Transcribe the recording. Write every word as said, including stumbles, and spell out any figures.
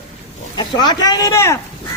একশো আট নেবে।